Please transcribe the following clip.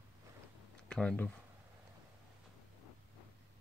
Kind of.